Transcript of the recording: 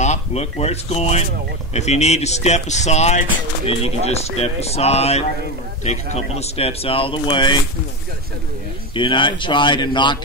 Look where it's going. If you need to step aside, then you can just step aside, take a couple of steps out of the way. Do not try to knock